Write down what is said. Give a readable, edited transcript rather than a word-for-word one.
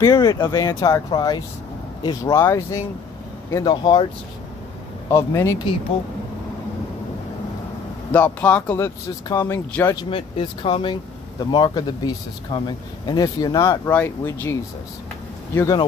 Spirit of Antichrist is rising in the hearts of many people. The apocalypse is coming. Judgment is coming. The mark of the beast is coming. And if you're not right with Jesus, you're going to